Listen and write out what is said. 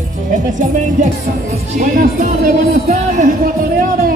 Especialmente, buenas tardes, ecuatorianos.